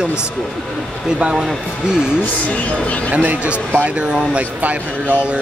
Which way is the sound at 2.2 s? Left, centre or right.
Left.